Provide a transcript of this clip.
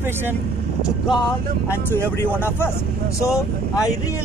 To God and to every one of us. So I really